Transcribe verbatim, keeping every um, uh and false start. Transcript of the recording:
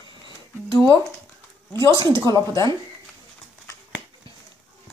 Då, jag ska inte kolla på den.